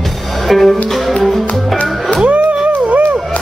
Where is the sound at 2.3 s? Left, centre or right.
Right.